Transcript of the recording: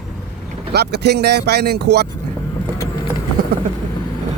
รับกระทิงแดงไปหนึ่งขวด